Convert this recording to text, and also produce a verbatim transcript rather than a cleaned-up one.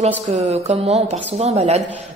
Lorsque, comme moi, on part souvent en balade.